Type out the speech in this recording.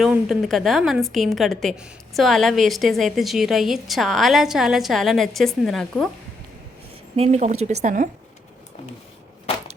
ఉంటుంది కదా మన స్కీమ్ కడితే. సో అలా వేస్టేజ్ అయితే జీరో అయ్యి చాలా చాలా చాలా నచ్చేసింది నాకు. నేను మీకు ఒకటి చూపిస్తాను.